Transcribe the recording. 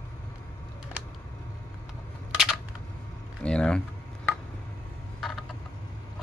You know?